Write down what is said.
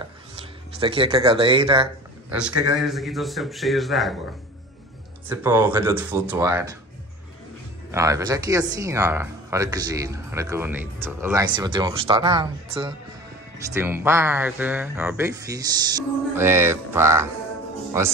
Isto aqui é cagadeira. As cagadeiras aqui estão sempre cheias de água. Sempre ao ralhoto flutuar. Olha, mas aqui assim, ó. Olha que giro, olha que bonito. Lá em cima tem um restaurante. Isto tem um bar. Ó, bem fixe. Epá.